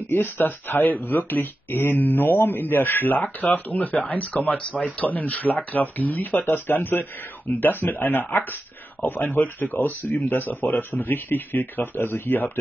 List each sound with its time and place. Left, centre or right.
0.1 s speech: left